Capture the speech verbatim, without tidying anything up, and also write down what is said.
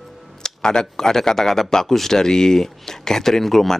Ada ada kata-kata bagus dari Kathryn Kuhlman.